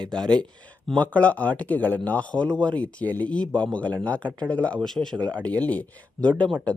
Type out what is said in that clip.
ಇದ್ದಾರೆ. ಮಕ್ಕಳ ಆಟಿಕೆಗಳನ್ನು ಹೋಲುವ ರೀತಿಯಲ್ಲಿ ಈ ಬಾಂಬುಗಳನ್ನು ಕಟ್ಟಡಗಳ ಅವಶೇಷಗಳ ಅಡಿಯಲ್ಲಿ ದೊಡ್ಡ ಮಟ್ಟದ.